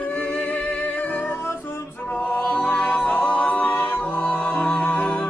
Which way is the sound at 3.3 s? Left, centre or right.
Left.